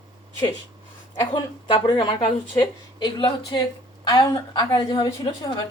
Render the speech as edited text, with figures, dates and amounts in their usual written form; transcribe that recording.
শেষ। এখন তারপরে আমার কাজ হচ্ছে এগুলো হচ্ছে আয়ন আকারে যেভাবে ছিল সেভাবে।